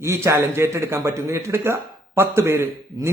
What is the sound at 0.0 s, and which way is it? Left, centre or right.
Speech, right.